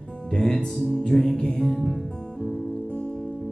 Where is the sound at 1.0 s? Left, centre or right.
Centre.